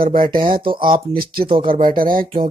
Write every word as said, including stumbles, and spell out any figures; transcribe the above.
बैठे हैं तो आप निश्चित होकर बैठे रहें, क्योंकि।